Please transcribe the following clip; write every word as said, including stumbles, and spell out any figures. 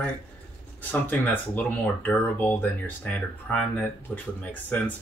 Right? Something that's a little more durable than your standard Primeknit, which would make sense.